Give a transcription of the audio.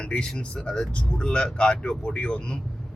Conditions, അതായത് ചൂടുള്ള കാറ്റോ പൊടിയോ ഒന്നും.